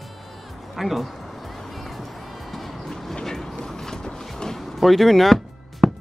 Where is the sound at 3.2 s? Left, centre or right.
Centre.